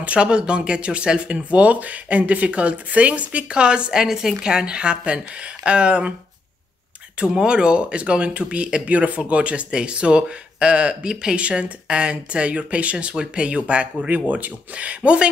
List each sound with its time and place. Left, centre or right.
0.0 s speech: right
7.2 s speech: centre